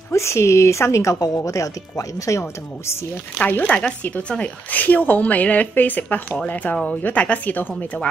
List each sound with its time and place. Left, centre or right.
0.1 s speech: left
1.2 s speech: left
3.3 s a woman's voice: left
3.6 s a woman's voice: centre